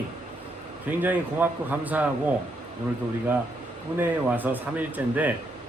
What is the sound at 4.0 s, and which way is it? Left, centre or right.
Speech, centre.